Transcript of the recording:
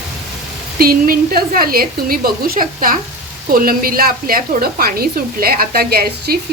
3 मिनटं झाली आहेत, तुम्ही बघू शकता कोलंबीला आपल्या थोडं पाणी सुटलंय. आता गॅसची